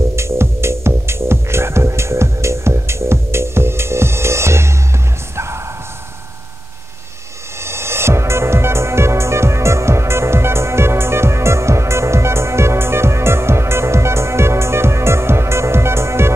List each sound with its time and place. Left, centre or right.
0.1 s music: right
5.3 s bow-wow: right
7.6 s music: right